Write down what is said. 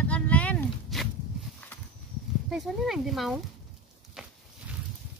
Online. Pesone nang ndi mau?